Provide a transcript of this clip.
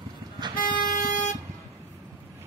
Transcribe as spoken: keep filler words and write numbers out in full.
(no speech)